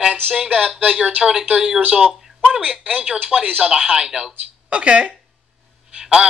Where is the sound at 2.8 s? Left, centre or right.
Right.